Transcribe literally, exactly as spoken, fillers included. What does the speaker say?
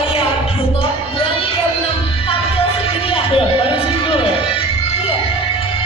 Iya, Bruto berani dia menang tampil sendirian. Iya, tadi single ya. Iya.